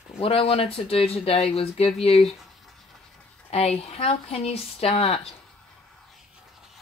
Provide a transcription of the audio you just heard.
But what I wanted to do today was give you a how can you start.